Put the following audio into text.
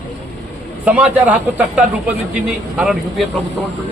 సమాచార హక్కు చట్టాన్ని రూపొందించింది ఆనాడు యూపీఏ ప్రభుత్వం ఉంటుంది.